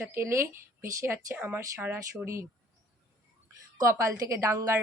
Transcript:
তেলে ভেসে যাচ্ছে আমার সারা শরীর। কপাল থেকে দাঙ্গার।